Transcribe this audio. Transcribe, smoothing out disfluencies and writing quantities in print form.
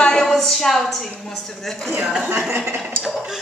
I was shouting most of the Yeah.